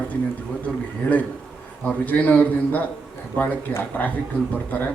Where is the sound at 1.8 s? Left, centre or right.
Left.